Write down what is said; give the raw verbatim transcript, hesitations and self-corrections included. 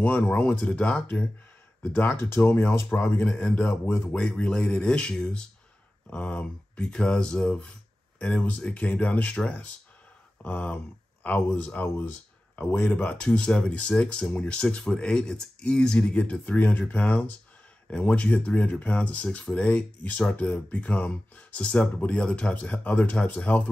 One where I went to the doctor, the doctor told me I was probably gonna end up with weight-related issues, um, because of, and it was, it came down to stress. Um, I was, I was, I weighed about two seventy-six, and when you're six foot eight, it's easy to get to three hundred pounds. And once you hit three hundred pounds at six foot eight, you start to become susceptible to other types of other types of health.